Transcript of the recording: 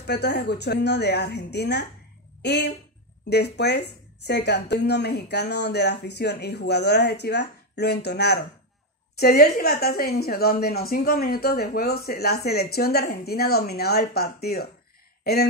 Respeto se escuchó el himno de Argentina y después se cantó el himno mexicano, donde la afición y jugadoras de Chivas lo entonaron. Se dio el silbatazo de inicio, donde en los 5 minutos de juego la selección de Argentina dominaba el partido. En el